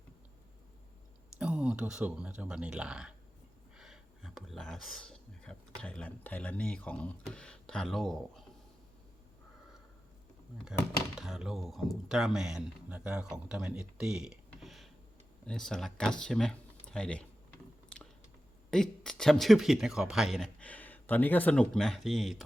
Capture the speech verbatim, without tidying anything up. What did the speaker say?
โอ้ ตัวสูงนะเจ้าบานิลา อาโพลัสนะครับไทลันไทลันนี่ของทาโร่ นะครับของทาโร่ของอุลตร้าแมนแล้วก็ของอุลตร้าแมนเอตตี้ นี่สลากัสใช่ไหมใช่เด็ เอ้ยจำชื่อผิดนะขออภัยนะ ตอนนี้ก็สนุกนะที่